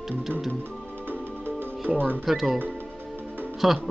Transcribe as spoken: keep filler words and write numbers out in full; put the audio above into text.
Dum dum dum. Horn, petal. Huh,